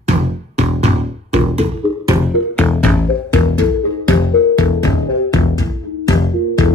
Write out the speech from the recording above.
(no speech)